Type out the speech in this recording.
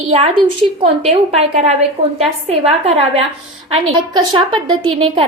या दिवशी कोणते उपाय करावे, कोणत्या सेवा कराव्या आणि कशा पद्धतीने कराव्या.